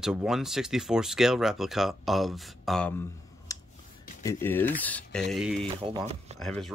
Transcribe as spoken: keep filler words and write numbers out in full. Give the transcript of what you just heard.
It's a one sixty-four scale replica of, um, it is a, hold on, I have his